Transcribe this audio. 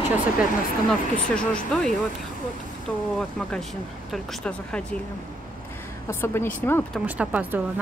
Сейчас опять на остановке сижу, жду, и вот в тот магазин только что заходили. Особо не снимала, потому что опаздывала.